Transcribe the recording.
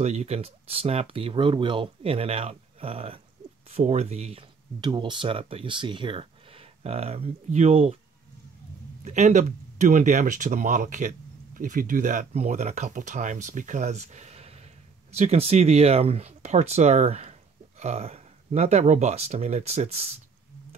That you can snap the roadwheel in and out for the dual setup that you see here. You'll end up doing damage to the model kit if you do that more than a couple times, because as you can see, the parts are not that robust. I mean, it's